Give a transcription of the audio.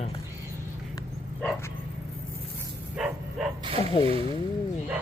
โอ้โห